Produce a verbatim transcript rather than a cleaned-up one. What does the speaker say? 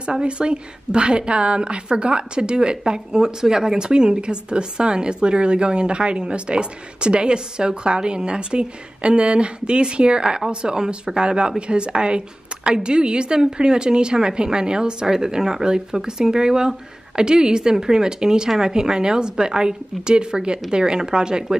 Obviously, but um, I forgot to do it back once we got back in Sweden because the sun is literally going into hiding most days. Today is so cloudy and nasty. And then these here I also almost forgot about because I, I do use them pretty much anytime I paint my nails. Sorry that they're not really focusing very well. I do use them pretty much anytime I paint my nails, but I did forget that they were in a project, which